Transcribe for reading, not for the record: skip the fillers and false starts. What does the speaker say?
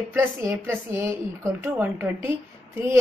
Plus A plus A equal to 120. 3.